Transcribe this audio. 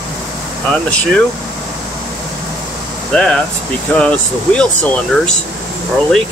On the shoe? That's because the wheel cylinders are leaking.